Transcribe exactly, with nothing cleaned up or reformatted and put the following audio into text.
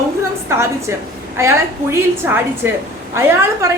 സൗഹൃദം സ്ഥാപിച്ച് അയാളെ കുഴിയിൽ ചാടിച്ച് അയാൾ പറയുന്ന.